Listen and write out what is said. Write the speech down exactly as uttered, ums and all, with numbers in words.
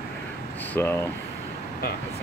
So.